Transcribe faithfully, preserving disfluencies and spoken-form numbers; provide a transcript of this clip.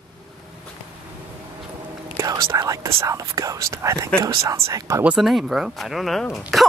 Ghost. I like the sound of Ghost. I think Ghost sounds sick. But what's the name, bro? I don't know. Come